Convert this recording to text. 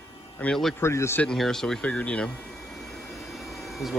I mean, it looked pretty just sitting here, so we figured, you know, this is what.